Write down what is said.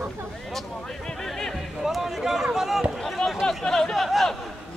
Ballon les gars, le ballon.